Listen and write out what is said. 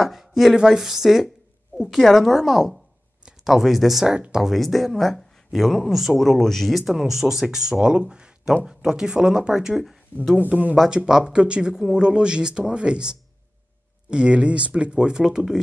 E ele vai ser o que era normal. Talvez dê certo, talvez dê, não é? Eu não sou urologista, não sou sexólogo, então estou aqui falando a partir de um bate-papo que eu tive com um urologista uma vez. E ele explicou e falou tudo isso.